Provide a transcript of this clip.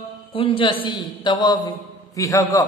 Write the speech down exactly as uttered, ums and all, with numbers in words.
કુંજસી તવ વિહગ.